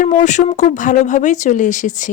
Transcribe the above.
মরশুম খুব ভালোভাবেই চলে এসেছে।